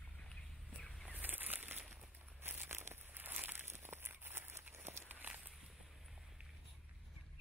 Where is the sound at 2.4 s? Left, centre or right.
Right.